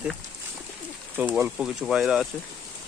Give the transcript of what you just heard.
খুব অল্প কিছু পায়রা আছে।